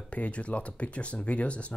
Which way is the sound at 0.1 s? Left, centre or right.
Left.